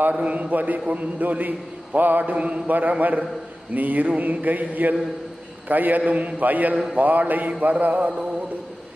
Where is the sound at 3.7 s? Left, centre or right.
Right.